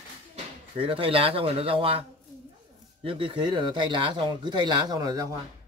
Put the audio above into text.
Khế nó thay lá xong rồi nó ra hoa. Nhưng cái khế là nó thay lá xong, cứ thay lá xong rồi ra hoa.